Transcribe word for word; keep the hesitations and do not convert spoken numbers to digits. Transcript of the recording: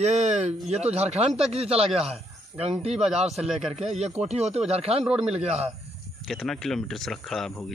ये ये तो झारखंड तक ही चला गया है, गंगटी बाजार से लेकर के ये कोठी होते हुए झारखंड रोड मिल गया है। कितना किलोमीटर सड़क खराब हो गई?